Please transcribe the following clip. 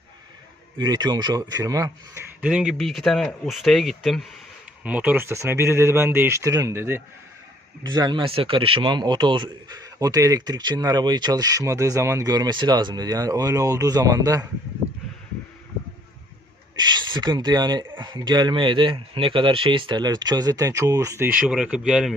Üretiyormuş o firma. Dediğim gibi bir iki tane ustaya gittim. Motor ustasına. Biri dedi ben değiştiririm dedi. Düzelmezse karışmam. Oto elektrikçinin arabayı çalışmadığı zaman görmesi lazım dedi. Yani öyle olduğu zaman da sıkıntı yani, gelmeye de ne kadar şey isterler. Zaten çoğu usta işi bırakıp gelmiyor.